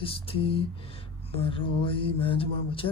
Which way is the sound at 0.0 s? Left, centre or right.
Left.